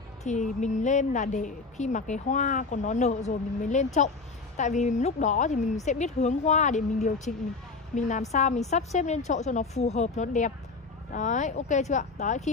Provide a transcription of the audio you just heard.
Thì mình lên là để khi mà cái hoa của nó nở rồi mình mới lên chậu. Tại vì lúc đó thì mình sẽ biết hướng hoa để mình điều chỉnh, mình làm sao mình sắp xếp lên chậu cho nó phù hợp, nó đẹp. Đấy, ok chưa ạ? Đấy, khi.